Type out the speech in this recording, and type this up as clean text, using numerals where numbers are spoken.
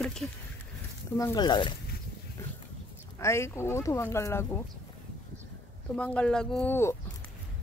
그렇게 도망갈라 그래. 아이고, 도망갈라고. 도망갈라고.